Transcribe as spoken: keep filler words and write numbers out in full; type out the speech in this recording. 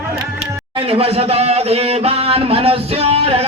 నివసతో దేవాన్ మనుష్యో.